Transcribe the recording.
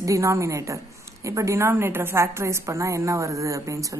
Denominator. இப்போ டினாமினேட்டரை factorise பண்ணால் என்ன வருது அப்படின்னு சொல்லி.